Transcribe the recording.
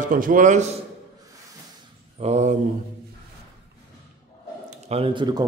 Controllers. And into the